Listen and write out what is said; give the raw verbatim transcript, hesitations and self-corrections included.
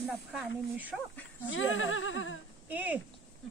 Напханий мішок і.